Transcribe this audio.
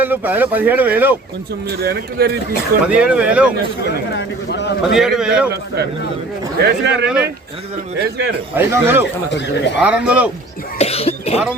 రూపాయలు 17,000. కొంచెం మీరు వెనక్కి జరిగి తీసుకోండి. 17,000, 17,000. ఏసు గారు రండి. ఏసు గారు. 500, 600, 600.